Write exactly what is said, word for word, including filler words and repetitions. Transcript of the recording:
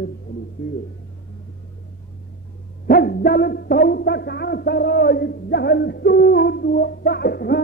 حلو كثير. سجلت صوتك عشرايط جهل سود وقطعتها.